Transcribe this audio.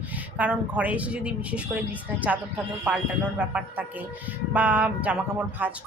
কারণ ঘরে এসে যদি বিশেষ করে বিছানার চাদর টাদর পাল্টানোর ব্যাপার থাকে বা জামা কাপড় ভাঁজ।